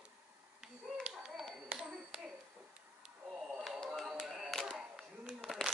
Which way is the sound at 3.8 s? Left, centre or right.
Centre.